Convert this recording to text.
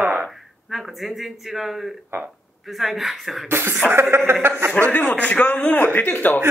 なんか全然違うブサイクな人が来て。それでも違うものが出てきたわけ。